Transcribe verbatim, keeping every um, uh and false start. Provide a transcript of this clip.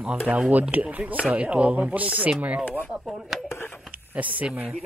Of the wood, so it will simmer. The simmer.